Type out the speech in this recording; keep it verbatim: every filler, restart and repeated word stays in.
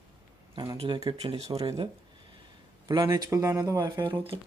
Mana juda ko'pchilik so'raydi. Bular necha puldan edi Wi-Fi router?